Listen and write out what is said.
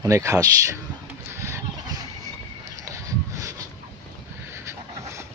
অনেক হাঁস।